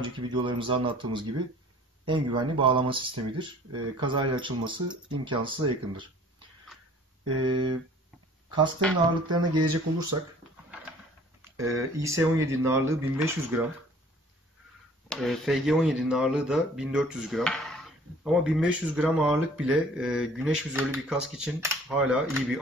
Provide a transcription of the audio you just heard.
Önceki videolarımızda anlattığımız gibi en güvenli bağlama sistemidir. Kazayla açılması imkansıza yakındır. Kaskların ağırlıklarına gelecek olursak IS-17'nin ağırlığı 1500 gram, FG-17'nin ağırlığı da 1400 gram. Ama 1500 gram ağırlık bile güneş vizörlü bir kask için hala iyi bir